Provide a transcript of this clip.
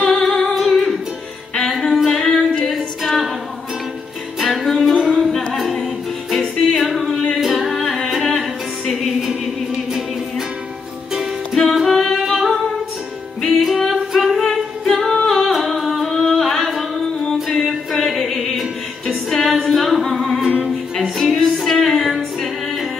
And the land is dark, and the moonlight is the only light I'll see. No, I won't be afraid. No, I won't be afraid. Just as long as you stand, stand.